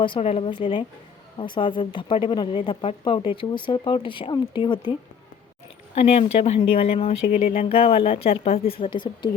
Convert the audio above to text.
सोडायला बसलेला आहे. असं आज धपाटे बनवलेले, धपाट, पावट्याची उसळ, पावट्याची आमटी होती. आणि आमच्या भांडीवाल्या मावशी गेलेल्या गावाला 4-5 दिवसासाठी सुट्टी.